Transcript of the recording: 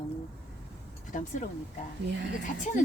너무 부담스러우니까 이야, 이게 자체는.